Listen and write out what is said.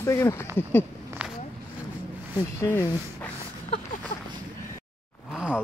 They're gonna be machines. Wow,